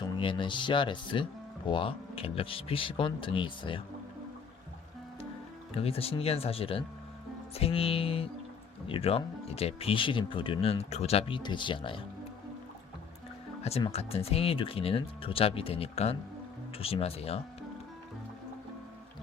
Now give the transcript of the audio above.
종류에는 CRS, 보아, 갤럭시 피시본 등이 있어요. 여기서 신기한 사실은 생이류랑 이제 비슈림프류는 교잡이 되지 않아요. 하지만 같은 생이류끼리는 교잡이 되니까 조심하세요.